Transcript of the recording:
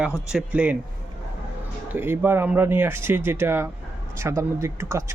হচ্ছে প্লেন। তো এবার আমরা নিয়ে আসছি যেটা সাদার মধ্যে একটু কাজ।